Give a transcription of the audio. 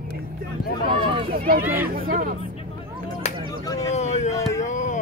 Let's go, James. One time.